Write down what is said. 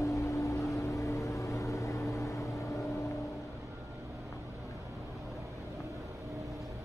(no speech)